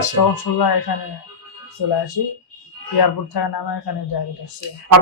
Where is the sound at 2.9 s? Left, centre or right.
Left.